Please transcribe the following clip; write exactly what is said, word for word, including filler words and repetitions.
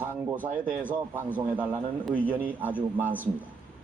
상고사에 대해서 방송해달라는 의견이 아주 많습니다.